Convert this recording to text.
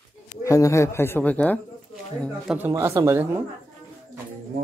Haino hai phai sokphaikha. Tamsamo Assam bai mo.